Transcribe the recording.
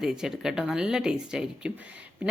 തേച്ചെടുക്കുക കേട്ടോ, നല്ല ടേസ്റ്റ് ആയിരിക്കും. പിന്നെ.